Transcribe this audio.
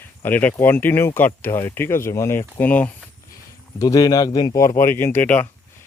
আর এটা কন্টিনিউ কাটতে হয়, ঠিক আছে, মানে কোনো দুদিন একদিন পর পরই কিন্তু এটা।